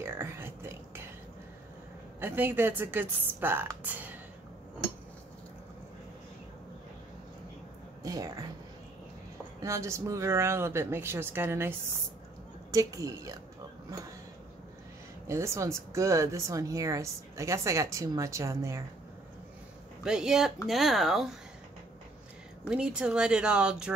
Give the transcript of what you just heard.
Here, I think that's a good spot. Here. And I'll just move it around a little bit, make sure it's got a nice sticky. Yeah, this one's good. This one here, I guess I got too much on there. But yep, now we need to let it all dry.